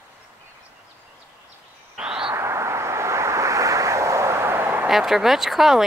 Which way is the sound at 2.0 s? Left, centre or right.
Centre.